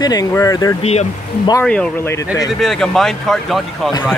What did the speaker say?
Sitting where there'd be a Mario-related thing. Maybe there'd be like a minecart Donkey Kong ride.